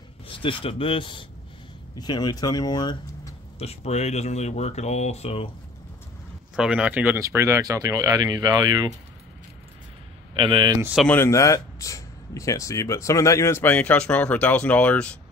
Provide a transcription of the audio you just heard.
Stitched up this. You can't really tell anymore. The spray doesn't really work at all, so probably not gonna go ahead and spray that because I don't think it'll add any value. And then someone in that, you can't see, but someone in that unit's buying a couch tomorrow for $1,000.